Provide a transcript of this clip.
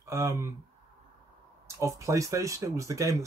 of PlayStation. It was the game that